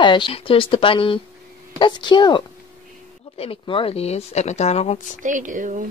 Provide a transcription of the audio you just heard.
There's the bunny. That's cute. I hope they make more of these at McDonald's. They do.